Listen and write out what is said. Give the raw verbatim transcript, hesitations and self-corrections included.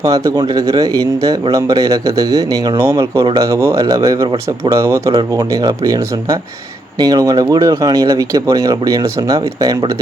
பார்த்து கொண்டிருக்கிற இந்த விளம்பர இலக்கத்துக்கு நீங்கள் நார்மல் கோலூடாகவோ அல்ல வைபர் வாட்ஸ்அப் ஊடாகவோ தொடர்பு கொண்டீங்க அப்படின்னு சொன்னால், நீங்கள் உங்களோட வீடுகள் காணியில் விற்க போகிறீங்க அப்படின்னு சொன்னால் இது பயன்படுத்தி.